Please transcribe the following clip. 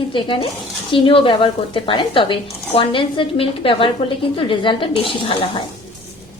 কিন্তু এখানে চিনিও ব্যবহার করতে পারেন, তবে কনডেন্সড মিল্ক ব্যবহার করলে কিন্তু রেজাল্টটা বেশি ভালো হয়।